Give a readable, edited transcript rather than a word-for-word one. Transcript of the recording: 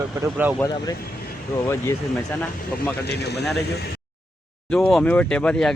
Petrol પુરાવા ઊભા હતા આપણે. તો હવે જઈએ છીએ મહેસાણા. બ્લોગમાં કન્ટિન્યુ બના રહેજો. જો અમે હવે ટેબાથી.